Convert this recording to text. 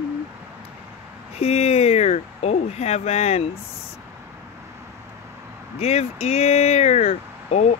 Hear, O heavens. Give ear, O